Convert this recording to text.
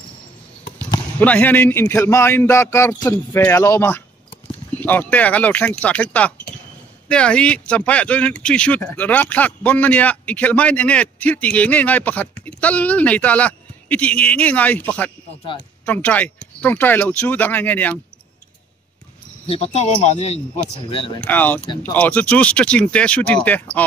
Tunah hianin inkhelh hmain darkar chanve a la awm a, aw te ah kan lo thleng chah thleng ta. Te ah hi Champhai ah chuan tree shoot rapthlak bawn a nia, inkhelh hmain enge thil tih ngei ngei ngai pakhat tal nei ta la, i tih ngei ngei ngai pakhat tawngtai, tawngtai lo chu dang enge niang. Thei patawk a mahni a inbuatsaih ve a ni mai. Aw chu chu stretching te shooting te.